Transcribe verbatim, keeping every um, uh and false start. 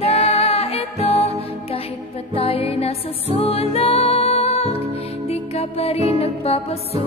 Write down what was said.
Na ito, kahit pa tayo'y nasa sulok, di ka pa rin nagpapasulo.